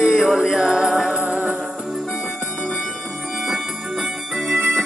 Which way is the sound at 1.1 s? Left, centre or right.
Centre.